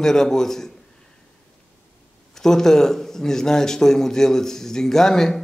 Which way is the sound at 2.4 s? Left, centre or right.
Centre.